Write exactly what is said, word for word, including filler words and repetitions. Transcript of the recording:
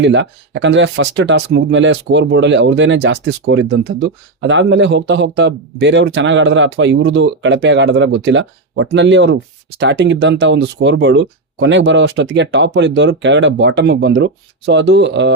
ಇಲ್ಲ. ಯಾಕಂದ್ರೆ first task ಮುಗಿದ್ಮೇಲೆ ಸ್ಕೋರ್ ಬೋರ್ಡಲ್ಲಿ ಅವ್ರದ್ದೇನೆ ಜಾಸ್ತಿ ಸ್ಕೋರ್ ಇದ್ದಂಥದ್ದು. ಅದಾದ್ಮೇಲೆ ಹೋಗ್ತಾ ಹೋಗ್ತಾ ಬೇರೆಯವರು ಚೆನ್ನಾಗಿ ಆಡಿದ್ರ ಅಥವಾ ಇವ್ರದ್ದು ಕಳಪೆಯಾಗಿ ಆಡಿದ್ರ ಗೊತ್ತಿಲ್ಲ. ಒಟ್ಟಿನಲ್ಲಿ ಅವರು ಸ್ಟಾರ್ಟಿಂಗ್ ಇದ್ದಂಥ ಒಂದು ಸ್ಕೋರ್ ಬೋರ್ಡು ಕೊನೆಗೆ ಬರೋ ಅಷ್ಟೊತ್ತಿಗೆ ಟಾಪ್ ಅಲ್ಲಿ ಇದ್ದವರು ಕೆಳಗಡೆ ಬಾಟಮ್ಗೆ ಬಂದರು. ಸೊ ಅದು.